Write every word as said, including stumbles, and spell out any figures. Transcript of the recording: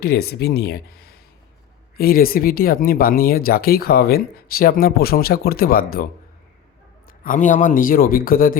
Recipe নিয়ে। এই রেসিপিটি আপনি বানিয়ে যাকেই খাওয়াবেন সে আপনার প্রশংসা করতে বাধ্য। আমি আমার নিজের অভিজ্ঞতা থেকে।